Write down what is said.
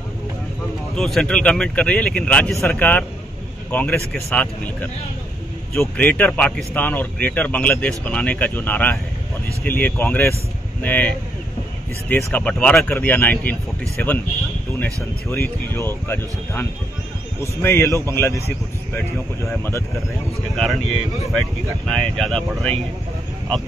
तो central government कर रही है, लेकिन राज्य सरकार कांग्रेस के साथ मिलकर जो ग्रेटर पाकिस्तान और ग्रेटर बांग्लादेश बनाने का जो नारा है और जिसके लिए कांग्रेस ने इस देश का बंटवारा कर दिया 1947 में, to nation theory का जो सिद्धांत है, उसमें ये लोग बांग्लादेशी घुसपैठियों को जो है मदद कर रहे हैं। उसके कारण ये घुसपैठ की घटनाएं ज़्यादा बढ़ रही हैं। अब।